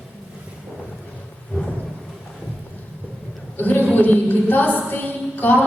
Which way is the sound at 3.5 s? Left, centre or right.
Left.